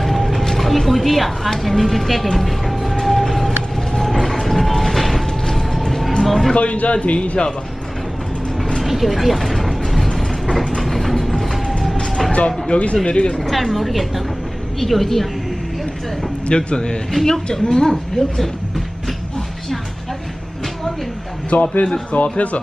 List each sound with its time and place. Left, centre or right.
0.0 s mechanisms: centre
1.6 s a woman's voice: centre
3.0 s vehicle: centre
5.2 s a sound: centre
5.9 s a sound: centre
6.2 s speech: centre
6.5 s a man's voice: left
8.8 s speech: centre
10.8 s train: centre
12.3 s speech: left
13.4 s a woman's voice: centre
16.4 s a woman's voice: left
21.5 s a man's voice: left